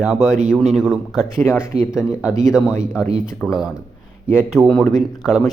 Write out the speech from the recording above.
വ്യാപാരി യൂണിയനുകളും കക്ഷി രാഷ്ട്രീയത്തിന് അതീതമായി അറിയിച്ചിട്ടുള്ളതാണ്. ഏറ്റവും ഒടുവിൽ.